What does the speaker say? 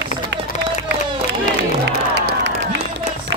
San Caetano! Viva!